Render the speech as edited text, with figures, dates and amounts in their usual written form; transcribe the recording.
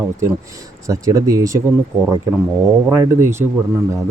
അവസ്ഥയാണ്. സച്ചിയുടെ ദേഷ്യമൊക്കെ ഒന്ന് കുറയ്ക്കണം. ഓവറായിട്ട് ദേഷ്യപ്പെടുന്നുണ്ട്. അത്.